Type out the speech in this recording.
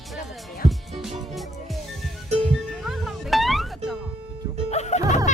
내가 볼게요. 내가 잘생겼잖아.